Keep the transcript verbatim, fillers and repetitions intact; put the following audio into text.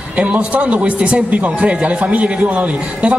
E mostrando questi esempi concreti alle famiglie che vivono lì, le famiglie